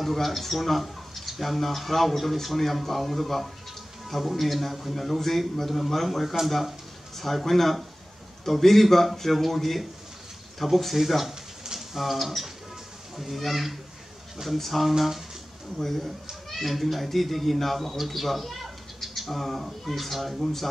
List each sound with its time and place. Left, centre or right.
0.0 s speech: centre
7.2 s a man's voice: centre
11.6 s a sound: centre
12.0 s speech: centre
16.4 s speech: centre